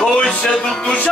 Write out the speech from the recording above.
Hoje é tudo.